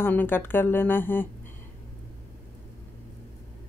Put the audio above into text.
हमने कट कर लेना है।